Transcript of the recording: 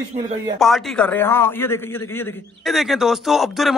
मिल गई है, पार्टी कर रहे हैं। हाँ ये देखें, ये देखें, ये देखें, ये देखें दोस्तों, अब्दुल।